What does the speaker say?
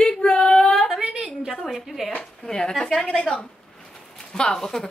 Bro. Tapi ini jatuh banyak juga ya. Ya. Nah, sekarang kita hitung. Wow.